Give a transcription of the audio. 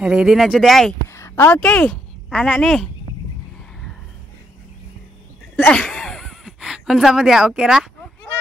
Ready na jud ay. Okay, anak ni. Unsa mo diha, okay ra?